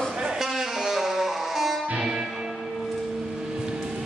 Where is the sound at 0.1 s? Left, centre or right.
Right.